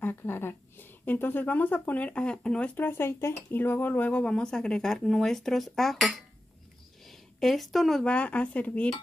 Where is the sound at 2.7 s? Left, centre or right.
Left.